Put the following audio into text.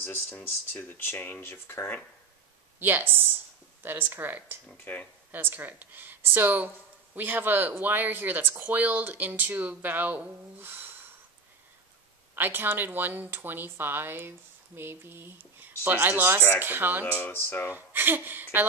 Resistance to the change of current? Yes, that is correct. Okay. That is correct. So we have a wire here that's coiled into about, I counted 125 maybe, but She's I lost count. Though, so I